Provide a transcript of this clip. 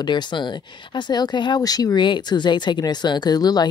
Their son. I said, okay, how would she react to Zach taking their son? Because it looked like